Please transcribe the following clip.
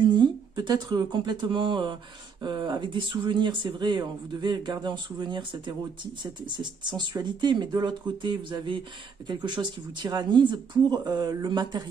Peut-être complètement avec des souvenirs, c'est vrai, vous devez garder en souvenir cette sensualité, mais de l'autre côté, vous avez quelque chose qui vous tyrannise pour le matériel.